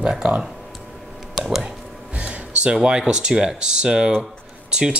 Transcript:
Back on that way. So y equals 2x. So 2